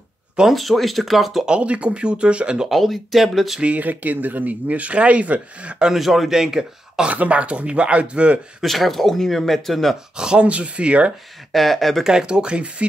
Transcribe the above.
Want zo is de klacht, door al die computers en door al die tablets leren kinderen niet meer schrijven. En dan zal u denken, ach, dat maakt toch niet meer uit, we schrijven toch ook niet meer met een ganzenveer. We kijken toch ook geen